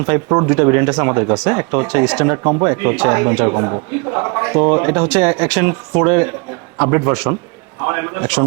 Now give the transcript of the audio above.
5 প্রোর দুইটা ভেরিয়েন্ট আছে আমাদের কাছে, একটা হচ্ছে স্ট্যান্ডার্ড কম্বো, একটা হচ্ছে অ্যাডভেঞ্চার কম্বো। তো এটা হচ্ছে অ্যাকশন 4-এর update version, action.